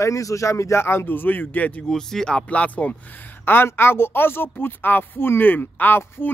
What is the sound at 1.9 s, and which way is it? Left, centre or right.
Speech, centre.